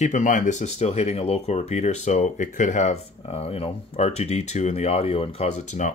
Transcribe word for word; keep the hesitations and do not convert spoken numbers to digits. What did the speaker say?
Keep in mind, this is still hitting a local repeater, so it could have, uh, you know, R two D two in the audio and cause it to not